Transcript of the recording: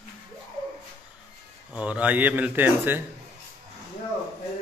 और आइए मिलते हैं इनसे।